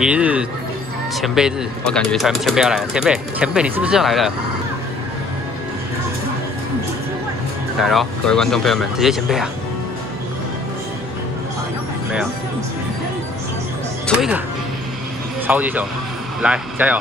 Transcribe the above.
一日前辈日，我感觉前辈要来了，前辈，前辈，你是不是要来了？来咯，各位观众朋友们，直接前辈啊！没有，出一个超级球，来加油！